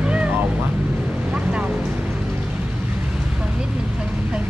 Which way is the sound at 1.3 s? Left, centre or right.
Centre.